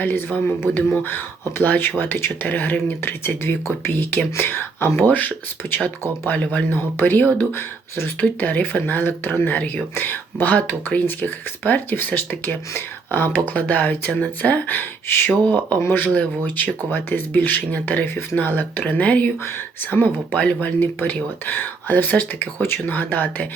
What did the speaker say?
З вами будемо оплачувати 4 гривні 32 копійки, або ж з початку опалювального періоду зростуть тарифи на електроенергію. Багато українських експертів все ж таки покладаються на це, що можливо очікувати збільшення тарифів на електроенергію саме в опалювальний період. Але все ж таки хочу нагадати.